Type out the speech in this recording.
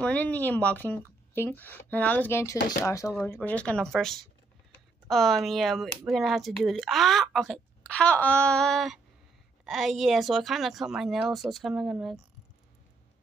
We're in the unboxing thing. So now let's get into the star. So we're just gonna first, yeah, we're gonna have to do this. Okay. How, yeah, so I kind of cut my nails, so it's kind of gonna.